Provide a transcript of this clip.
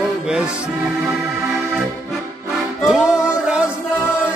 Весну. Тура.